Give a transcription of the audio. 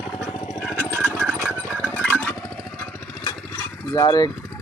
যারে।